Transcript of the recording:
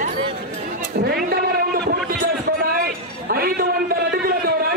రెండవ రౌండ్ పూర్తి చేసుకున్నాయి. 500 అడుగుల దూరాన్ని.